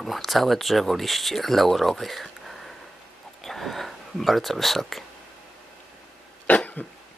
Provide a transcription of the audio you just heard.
Całe drzewo liści laurowych. Bardzo wysokie.